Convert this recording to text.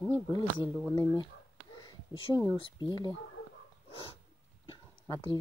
Они были зелеными. Еще не успели.